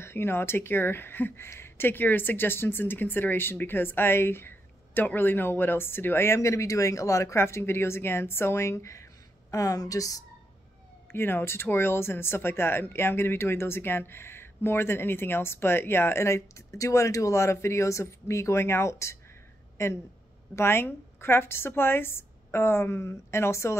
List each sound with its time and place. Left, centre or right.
0.0 s speech: left
11.1 s speech: left